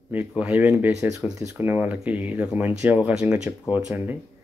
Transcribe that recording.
మీకు హైవేని బేస్ చేసుకుని తీసుకునే వాళ్ళకి ఇది ఒక మంచి అవకాశంగా చెప్పుకోవచ్చు అండి.